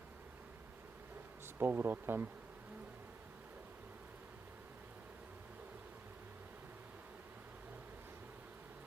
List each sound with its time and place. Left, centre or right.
1.5 s speech: right